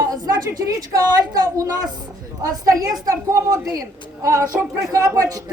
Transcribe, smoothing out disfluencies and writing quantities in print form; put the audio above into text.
Значить, річка Альта у нас стає ставком один, щоб прихапати.